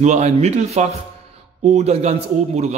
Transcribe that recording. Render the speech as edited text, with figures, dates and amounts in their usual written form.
Nur ein Mittelfach und dann ganz oben, wo du